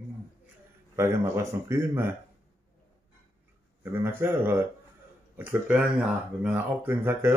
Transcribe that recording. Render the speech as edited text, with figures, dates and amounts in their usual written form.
Stworzymy własną firmę. Robimy ocieplenia, wymiana okien, takie.